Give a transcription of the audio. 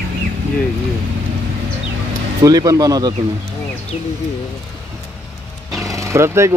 ये. चुली पण बनवता तुम्ही? हो, चुली बी आहे. प्रत्येक.